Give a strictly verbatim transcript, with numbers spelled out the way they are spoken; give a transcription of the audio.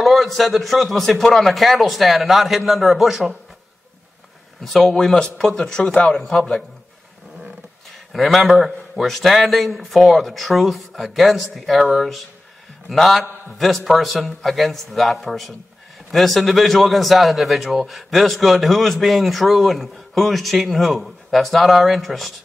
Lord said the truth must be put on a candlestand and not hidden under a bushel. And so we must put the truth out in public. And remember, we're standing for the truth against the errors, not this person against that person, this individual against that individual, this good, who's being true and who's cheating who. That's not our interest.